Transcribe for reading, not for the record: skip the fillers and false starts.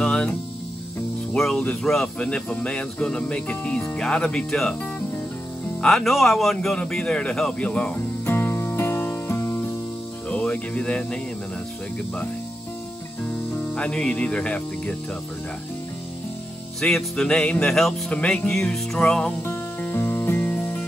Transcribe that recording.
Son, this world is rough, and if a man's gonna make it, he's gotta be tough. I know I wasn't gonna be there to help you along. So I give you that name and I said goodbye. I knew you'd either have to get tough or die. See, it's the name that helps to make you strong.